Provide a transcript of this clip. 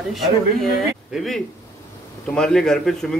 अरे baby, baby तुम्हारे लिए घर पे स्विमिंग।